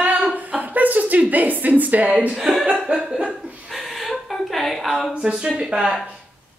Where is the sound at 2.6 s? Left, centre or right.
Right.